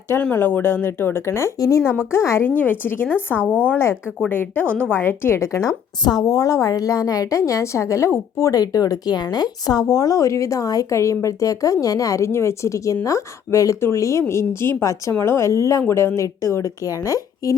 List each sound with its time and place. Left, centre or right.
0.1 s a woman's voice: left
4.6 s a woman's voice: right
4.9 s a woman's voice: left
6.0 s a woman's voice: left